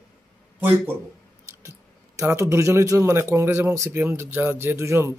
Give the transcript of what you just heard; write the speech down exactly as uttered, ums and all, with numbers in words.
প্রয়োগ করব। তারা তো দুজনেই তো মানে কংগ্রেস এবং সিপিএম যা যে দুজন।